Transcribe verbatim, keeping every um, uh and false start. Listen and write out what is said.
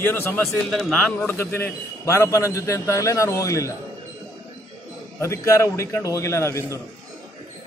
ಏನು ಸಮಸ್ಯೆ ಇಲ್ದಾಗ ನಾನು ನೋಡ್ಕೊತೀನಿ ಬಾರಪ್ಪ ನನ್ನ ಜೊತೆ ಅಂತಾಗಲೇ ನಾನು ಹೋಗಲಿಲ್ಲ. ಅಧಿಕಾರ ಹುಡಿಕೊಂಡು ಹೋಗಿಲ್ಲ ನಾವೆಂದೂ.